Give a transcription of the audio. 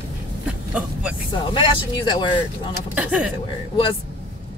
So maybe I shouldn't use that word because I don't know if I'm supposed to use that word. Was.